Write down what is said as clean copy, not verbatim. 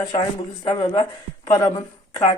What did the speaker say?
Şahin, bugün sizlerle beraber paramın kart.